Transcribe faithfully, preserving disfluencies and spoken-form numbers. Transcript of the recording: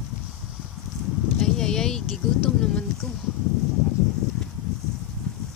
Ay ay ay, gigutom naman ko.